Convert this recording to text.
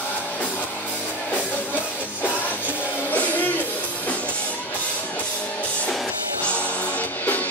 Let me hear you.